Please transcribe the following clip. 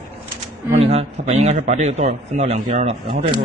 然后你看，它本应该是把这个段分到两边了，然后这时候。